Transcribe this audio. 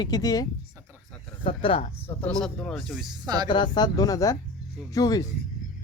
किती आहे? 17. 17/7/2024. 17/7/2024.